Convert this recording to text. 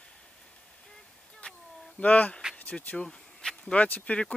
Да, тю-тю. Давайте перекусим.